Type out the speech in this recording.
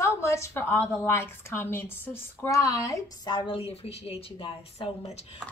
So much for all the likes, comments, subscribes. I really appreciate you guys so much.